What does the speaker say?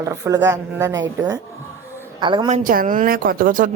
కలర్ఫుల్గా ఉందో నైట్. అలాగే మన ఛానల్ని కొత్తగా.